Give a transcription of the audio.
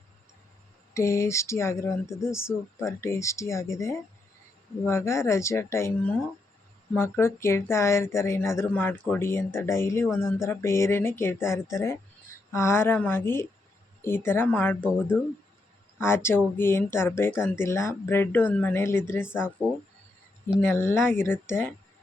Tasty ಆಗಿರುವಂಥದ್ದು, super ಟೇಸ್ಟಿಯಾಗಿದೆ. ಇವಾಗ ರಜೆ ಟೈಮು, ಮಕ್ಕಳು ಕೇಳ್ತಾ ಇರ್ತಾರೆ ಏನಾದರೂ ಮಾಡಿಕೊಡಿ ಅಂತ. ಡೈಲಿ ಒಂದೊಂದು ಥರ ಬೇರೆಯೇ ಕೇಳ್ತಾ ಇರ್ತಾರೆ. ಆರಾಮಾಗಿ ಈ ಥರ ಮಾಡ್ಬೋದು. ಆಚೆ ಹೋಗಿ ಏನು ತರಬೇಕಂತಿಲ್ಲ, ಬ್ರೆಡ್ ಒಂದು ಮನೇಲಿದ್ದರೆ ಸಾಕು, ಇನ್ನೆಲ್ಲ ಇರುತ್ತೆ.